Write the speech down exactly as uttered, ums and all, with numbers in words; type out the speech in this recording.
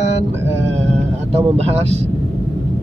Uh, atau membahas.